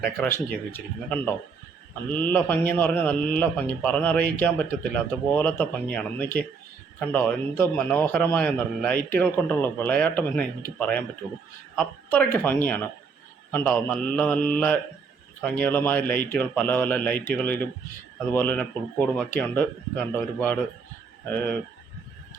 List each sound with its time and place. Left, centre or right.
0.0 s a man's voice: centre
12.0 s a man's voice: centre